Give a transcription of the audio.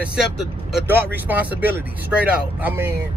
Accept the adult responsibility straight out. I mean,